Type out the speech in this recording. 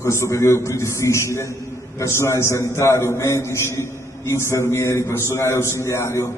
Questo periodo più difficile, personale sanitario, medici, infermieri, personale ausiliario.